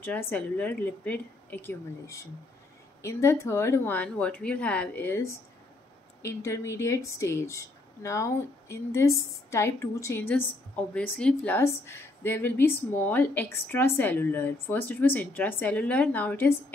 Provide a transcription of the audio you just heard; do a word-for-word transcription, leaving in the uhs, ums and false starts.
Intracellular lipid accumulation. In the third one, what we'll have is intermediate stage. Now in this type two changes obviously, plus there will be small extracellular. First it was intracellular, now it is